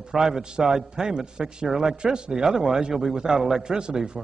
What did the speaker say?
Private side payment, fix your electricity. Otherwise, you'll be without electricity for